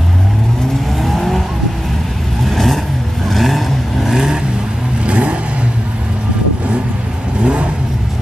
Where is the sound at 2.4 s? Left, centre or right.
Centre.